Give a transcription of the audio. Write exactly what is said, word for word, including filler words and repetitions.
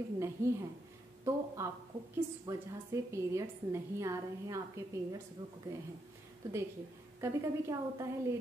नहीं है तो आपको किस वजह से पीरियड्स नहीं आ रहे हैं, आपके पीरियड्स रुक गए हैं। तो देखिए, कभी कभी क्या होता है,